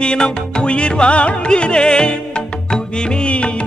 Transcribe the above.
தினம் உயிர் வாழ்கிறேன். புவி மீது.